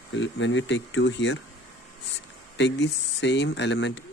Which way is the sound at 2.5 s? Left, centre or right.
Left.